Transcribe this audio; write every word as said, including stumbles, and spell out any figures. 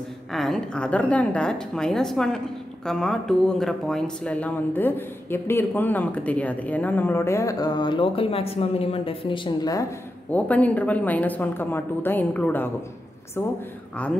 And other than that, minus one comma டூங்கிற பாயிண்ட்ஸ்ல எல்லாம் வந்து எப்படி இருக்கும்னு நமக்கு தெரியாது. ஏன்னா நம்மளுடைய local maximum minimum டெஃபினிஷனில் open interval minus one comma two தான் இன்க்ளூட் ஆகும். ஸோ அந்த.